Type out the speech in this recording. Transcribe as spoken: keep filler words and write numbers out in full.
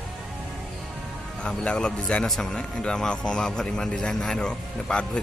বাঁহবিলাক অলপ ডিজাইন আছে মানে, কিন্তু আমাৰ অসমৰ বাঁহবোৰত ইমান ডিজাইন নাই ধৰক, কিন্তু পাতবোৰ।